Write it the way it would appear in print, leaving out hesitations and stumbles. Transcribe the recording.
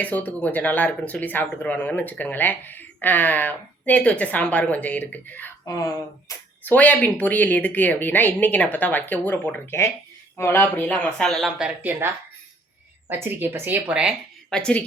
சோத்துக்கு கொஞ்சம் நல்லா இருக்குன்னு சொல்லி சாப்பிட்டுக்குருவானுங்கன்னு வச்சுக்கோங்களேன். நேற்று வச்ச சாம்பாரும் கொஞ்சம் இருக்குது. சோயாபீன் பொரியல் எதுக்கு அப்படின்னா, இன்றைக்கி நான் இப்போ தான் வைக்க ஊற போட்டிருக்கேன். மிளகா பொடியெல்லாம் மசாலாலாம் பரட்டி இருந்தா வச்சிருக்கேன். இப்போ செய்ய போகிறேன். வச்சிருக்கேன்.